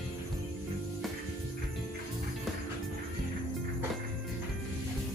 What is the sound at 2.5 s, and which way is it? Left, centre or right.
Music, centre.